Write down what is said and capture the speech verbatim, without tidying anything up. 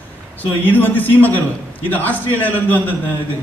So இது வந்து சீமக்கருவை. இது ஆஸ்திரேலியாவிலேருந்து வந்த இந்த இது.